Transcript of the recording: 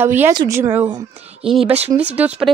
وتجمعوهم، يعني باش ملي تبداو.